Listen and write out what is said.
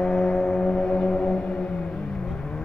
(no speech)